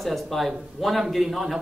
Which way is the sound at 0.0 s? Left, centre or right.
Centre.